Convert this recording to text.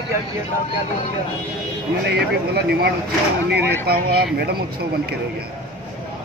क्या किया था, क्या नहीं किया था। उन्होंने ये भी बोला निमाड़ उत्सव नहीं रहता हुआ मैडम उत्सव बन के रह गया।